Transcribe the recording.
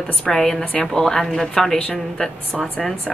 The spray and the sample and the foundation that slots in, so.